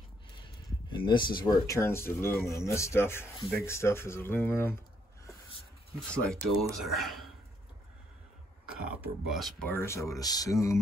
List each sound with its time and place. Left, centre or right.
0.8 s speech: centre
5.9 s speech: centre
8.6 s speech: centre